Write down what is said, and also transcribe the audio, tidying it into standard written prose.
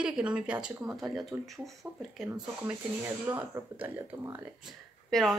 Dire che non mi piace come ho tagliato il ciuffo perché non so come tenerlo, è proprio tagliato male. Però.